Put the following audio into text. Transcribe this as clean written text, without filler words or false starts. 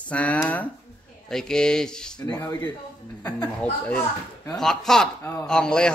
សាអីគេ នេះហៅអីគេ ម្ហូបស្អី hot pot អង់គ្លេស។